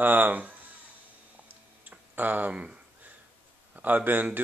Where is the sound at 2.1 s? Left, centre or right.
Right.